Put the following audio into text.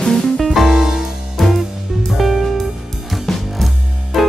(no speech)